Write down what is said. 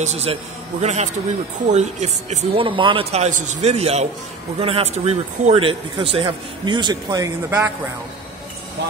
Is that we're going to have to re-record, if we want to monetize this video, we're going to have to re-record it because they have music playing in the background.